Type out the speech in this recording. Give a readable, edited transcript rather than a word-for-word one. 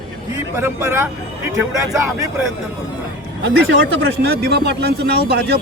ही परंपरा ही ठेवण्याचा आम्ही प्रयत्न करतो. अगदी शेवटचा प्रश्न, दिबा पाटलांचं नाव भाजप.